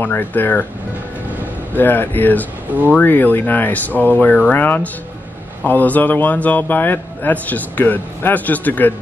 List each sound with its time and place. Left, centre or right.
0.0 s a man's voice: left
1.7 s a man's voice: left